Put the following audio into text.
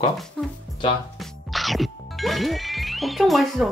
응. 짜. 엄청 맛있어.